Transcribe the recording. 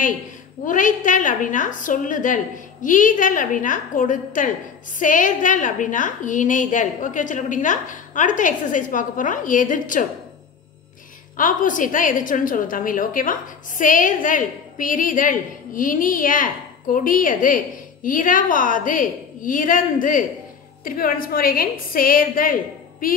உரைத்தல் அப்படின்னா சொல்லுதல், ஈதல் அப்படின்னா கொடுத்தல், சேர்தல் அப்படின்னா இணைதல். ஓகே வச்சுக்கிட்டீங்களா? அடுத்த எக்ஸசைஸ் பார்க்க போகிறோம். எதிர்ச்சொல். ஆப்போசிட் தான் எதிர்ச்சொல்னு சொல்லுவோம் தமிழ். ஓகேவா? சேர்தல், பிரிதல், இனிய, கொடியது, இரவாது, இறந்து. திருப்பி once more again. சேர்தல்,